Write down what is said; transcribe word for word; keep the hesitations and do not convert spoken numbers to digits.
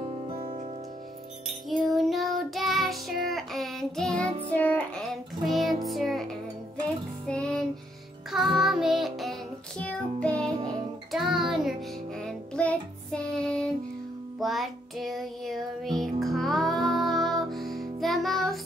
You know Dasher and Dancer and Prancer and Vixen, Comet and Cupid and Donner and Blitzen. What do you recall the most?